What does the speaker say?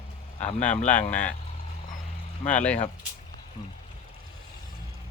อาบน้ำล้างหน้า มาเลยครับ